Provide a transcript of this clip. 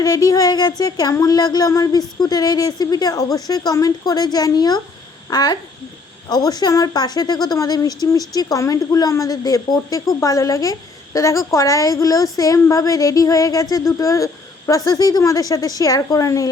Ready হয়ে গেছে। কেমন লাগলো আমার বিস্কুটের এই রেসিপিটা অবশ্যই কমেন্ট করে জানিও, আর অবশ্যই আমার পাশে থেকো। তোমাদের মিষ্টি মিষ্টি কমেন্টগুলো আমাদের পড়তে খুব ভালো লাগে। তো দেখো কড়াইগুলোও সেমভাবে রেডি হয়ে গেছে, দুটো প্রসেসেই তোমাদের সাথে শেয়ার করে নিলাম।